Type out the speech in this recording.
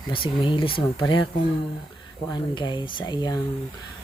Basig mahilis man pareha kong kuan, guys, sa iyang.